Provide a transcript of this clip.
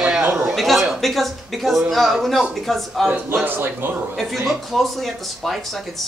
Like motor oil. Because Oil. It looks like motor oil. If you look closely at the spikes, I could.